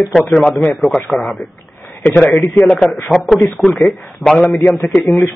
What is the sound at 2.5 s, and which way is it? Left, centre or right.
Speech, centre.